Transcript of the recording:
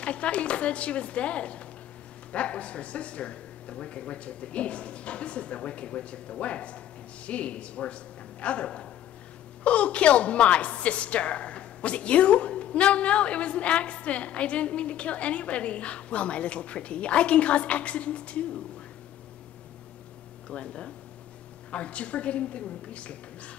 I thought you said she was dead. That was her sister, the Wicked Witch of the East. This is the Wicked Witch of the West, and she's worse than the other one. Who killed my sister? Was it you? No, no, it was an accident. I didn't mean to kill anybody. Well, my little pretty, I can cause accidents too. Glinda? Aren't you forgetting the ruby slippers?